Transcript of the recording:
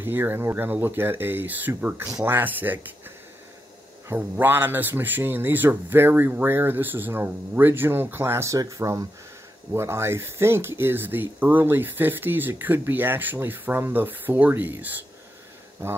Here, and we're going to look at a super classic Heironimus machine. These are very rare. This is an original classic from what I think is the early 50s. It could be actually from the 40s.